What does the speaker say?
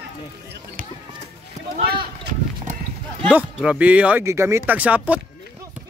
Doh, grabe ay gigamitag sapot.